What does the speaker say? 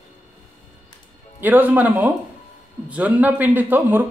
ఈరోజు మనము జొన్న పిండితో మురుకు.